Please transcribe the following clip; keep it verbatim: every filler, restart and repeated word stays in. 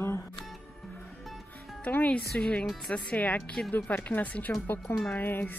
Então é isso, gente. A C A aqui do Parque Nascente é um pouco mais